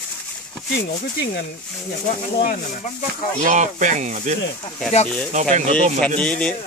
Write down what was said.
กิ้งเอาคือกิ้งกันอย่างว่าร้อนน่ะนะ รอแป้งอ่ะดิ แขนดี เราแป้งข้าวต้ม แขนดีดิ